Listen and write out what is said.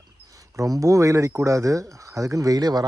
ரொம்பவும் வெயில் அடிக்கக்கூடாது, அதுக்குன்னு வெயிலே வர.